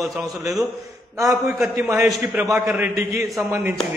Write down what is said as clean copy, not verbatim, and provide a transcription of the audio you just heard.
అవసరం లేదు. నాకు కత్తి మహేష్ కి ప్రభాకర్ రెడ్డికి సంబంధించింది.